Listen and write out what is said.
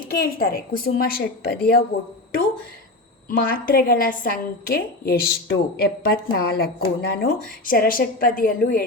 ಕೇಳ್ತಾರೆ, ಕುಸುಮ ಷಟ್ಪದಿಯ ಒಟ್ಟು ಮಾತ್ರೆಗಳ ಸಂಖ್ಯೆ ಎಷ್ಟು? 74. ನಾನು ಶರಷಟ್ಪದಿಯಲ್ಲೂ.